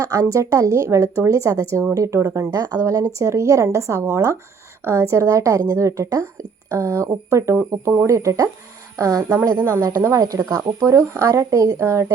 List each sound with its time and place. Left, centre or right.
0.0 s a woman's voice: right
9.4 s speech: right